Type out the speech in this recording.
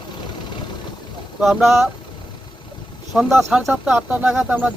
তো আমরা সন্ধ্যা 7:30 8টা নাগাদ আমরা।